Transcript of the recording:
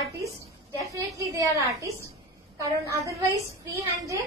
Artist, definitely they are artist, কারণ otherwise free হ্যান্ডে।